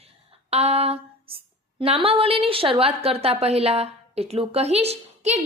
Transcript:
આ નામાવલીની શરૂઆત કરતા પહેલાં એટલું કહીશ કે